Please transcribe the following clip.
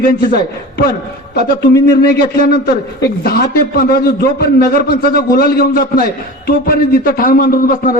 तिघांचीच आहे. पण आता तुम्ही निर्णय घेतल्यानंतर एक 10 ते 15 दिवस जोपर्यंत नगरपंचाचा गुलाल घेऊन जात नाही तोपर्यंत इथं ठाण मांडून बसणार.